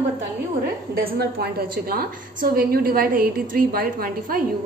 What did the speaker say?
Number தள்ளி ஒரு decimal point வச்சுக்கலாம். So when you divide 83 by 25, you